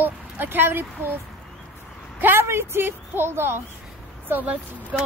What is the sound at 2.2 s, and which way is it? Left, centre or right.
A woman's voice, right.